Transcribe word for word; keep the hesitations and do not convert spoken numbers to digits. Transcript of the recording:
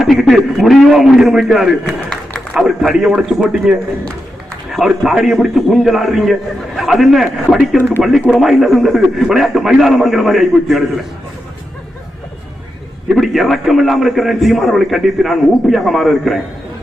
மாட்டிக்கிட்டு முடியோ முடியும் முடிக்கிறாரு. அவர் தடியை உடைச்சு போட்டீங்க, அவர் தாடியை பிடிச்சு ஊஞ்சல் ஆடுறீங்க. அது என்ன படிக்கிறதுக்கு பள்ளிக்கூடமா இல்ல இருந்தது விளையாட்டு மைதானமாங்கிற மாதிரி ஆகி போச்சு கடைசியில. இப்படி இரக்கம் இல்லாமல் இருக்கிற சீமானவர்களை கண்டித்து நான் ஊப்பியாக மாற இருக்கிறேன்.